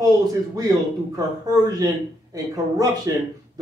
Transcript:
Impose his will through coercion and corruption.